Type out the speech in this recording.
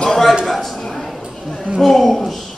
All right, Pastor. Fools.